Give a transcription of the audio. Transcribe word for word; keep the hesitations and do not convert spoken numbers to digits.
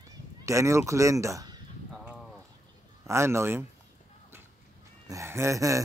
Daniel Kolenda. Oh. I know him.